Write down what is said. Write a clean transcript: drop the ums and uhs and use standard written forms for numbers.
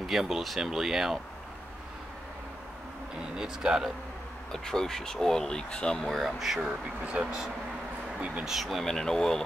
Gimbal assembly out, and it's got an atrocious oil leak somewhere, I'm sure, because we've been swimming in oil the